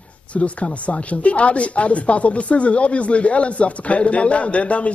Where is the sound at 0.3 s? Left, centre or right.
Left.